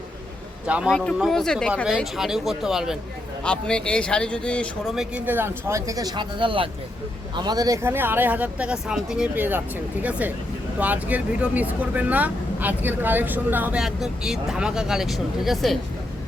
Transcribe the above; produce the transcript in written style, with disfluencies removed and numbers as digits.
জামার অন্য একটু close এ দেখা করতে পারবেন, যায়। শাড়িও করতে পারবেন। আপনি এই শাড়ি যদি শোরুমে কিনতে যান 6 থেকে 7 হাজার লাগবে, আমাদের এখানে 2500 টাকা সামথিংয়ে পেয়ে যাচ্ছেন, ঠিক আছে? তো আজকের ভিডিও মিস করবেন না, আজকের কালেকশনটা হবে একদম ঈদ ধামাকা কালেকশন, ঠিক আছে?